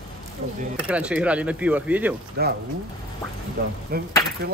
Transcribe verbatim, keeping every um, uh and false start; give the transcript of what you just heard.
Как раньше играли на пивах, видел? Да, у. Да. Ну,